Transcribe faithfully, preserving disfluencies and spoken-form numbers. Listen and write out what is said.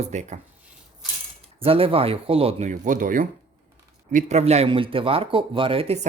Гвоздика. Заливаю холодною водою. Відправляю в мультиварку варитися.